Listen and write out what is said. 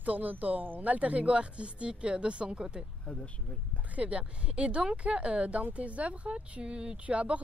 Ton alter ego artistique de son côté. Adache, oui. Très bien. Et donc, dans tes œuvres, tu abordes